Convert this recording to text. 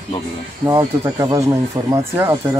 Dobrze. No ale to taka ważna informacja, a teraz.